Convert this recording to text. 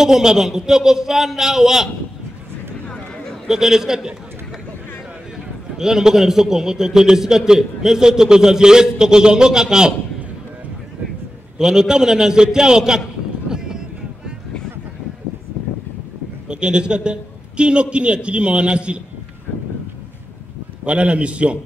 Tobomba bango, tokofanda awa, tokende esika te. Toza na mboka na biso Kongo, tokende esika te. Mais soki tokozwa vieillesse, tokozwa yango kaka awa. Tobanda kotambola na nzete awa kaka, tokende esika te kino kini ya kilima wana asila. Voilà la mission.